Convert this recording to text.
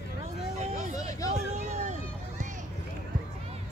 Go, Lily! Go, Lily!